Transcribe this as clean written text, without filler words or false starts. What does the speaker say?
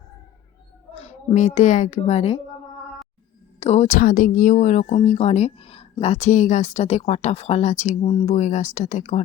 মেতে একবারে। তো ছাদে গিয়েও এরকমই করে, গাছে এই গাছটাতে কটা ফল আছে গুনবো, এই গাছটাতে।